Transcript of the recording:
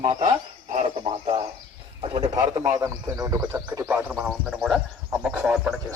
మాత భారతమాత. అటువంటి భారతమాత అనేటువంటి ఒక చక్కటి పాటను మనం అందరం కూడా అమ్మకు సమర్పణ చేస్తాం.